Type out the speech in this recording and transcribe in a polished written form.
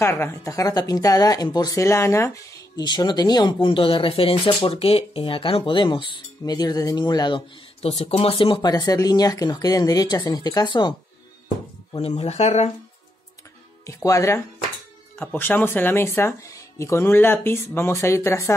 Esta jarra está pintada en porcelana y yo no tenía un punto de referencia porque acá no podemos medir desde ningún lado. Entonces, ¿cómo hacemos para hacer líneas que nos queden derechas en este caso? Ponemos la jarra, escuadra, apoyamos en la mesa y con un lápiz vamos a ir trazando.